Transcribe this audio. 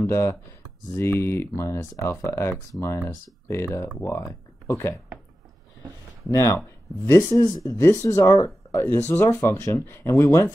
Lambda z minus alpha x minus beta y. Okay. Now, this was our function, and we went